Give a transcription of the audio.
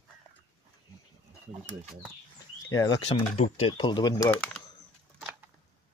Yeah, look, someone's booted, pulled the window out.